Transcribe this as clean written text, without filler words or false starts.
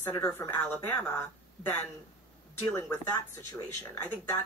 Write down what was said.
Senator from Alabama, then dealing with that situation. I think that.